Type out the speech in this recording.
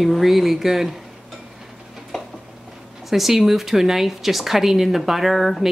Really good. So I see you move to a knife, just cutting in the butter,